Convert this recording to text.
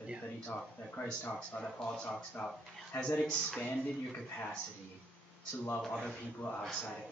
that Christ talks about, that Paul talks about, has that expanded your capacity to love other people outside of